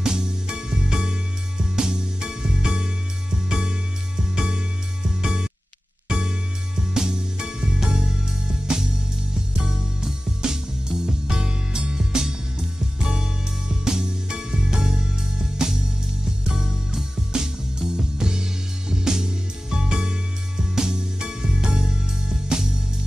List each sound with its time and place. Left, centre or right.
0.0 s music: centre